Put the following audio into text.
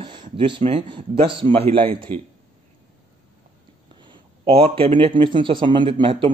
जिसमें 10 महिलाएं थी। और कैबिनेट मिशन से संबंधित महत्वपूर्ण।